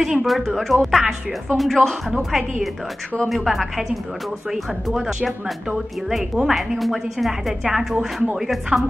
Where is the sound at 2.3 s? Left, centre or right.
Centre.